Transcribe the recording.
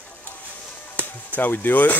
That's how we do it.